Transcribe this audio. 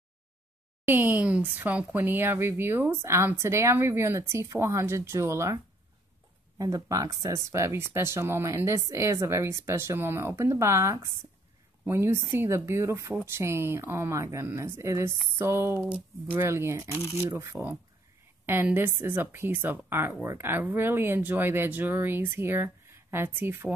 Greetings from Quinia Reviews. Today I'm reviewing the T400 Jeweler, and the box says very special moment, and this is a very special moment. Open the box. When you see the beautiful chain, oh my goodness, it is so brilliant and beautiful. And this is a piece of artwork. I really enjoy their jewelries here at T400.